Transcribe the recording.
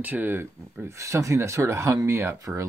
To something that sort of hung me up for a